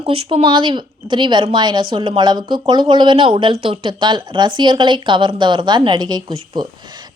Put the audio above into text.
குஷ்பு மாதிரி வருமா என சொல்லும் அளவுக்கு கொழுகொழுவென உடல் தோற்றத்தால் ரசிகர்களை கவர்ந்தவர்தான் நடிகை குஷ்பு.